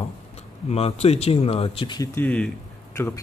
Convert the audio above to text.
那么最近呢，GPD 这个。